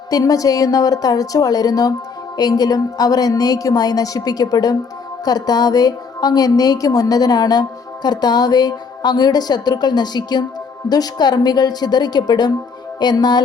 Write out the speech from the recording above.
തിന്മ ചെയ്യുന്നവർ തഴച്ചു വളരുന്നു, എങ്കിലും അവർ എന്നേക്കുമായി നശിപ്പിക്കപ്പെടും. കർത്താവെ, അങ്ങ് എന്നേക്കും ഉന്നതനാണ്. കർത്താവെ, അങ്ങയുടെ ശത്രുക്കൾ നശിക്കും, ദുഷ്കർമ്മികൾ ചിതറിക്കപ്പെടും. എന്നാൽ